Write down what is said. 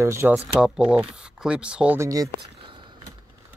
There's just a couple of clips holding it.